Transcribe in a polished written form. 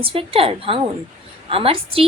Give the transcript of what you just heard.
Inspector, ভাঙুন। আমার স্ত্রী।